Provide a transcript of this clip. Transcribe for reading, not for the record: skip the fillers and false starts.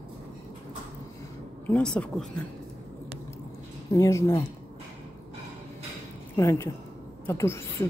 Мясо вкусное. Нежное. Гляньте. А то ж всю.